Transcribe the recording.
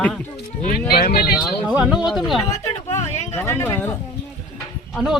అన్న పోతుండగా. అన్న.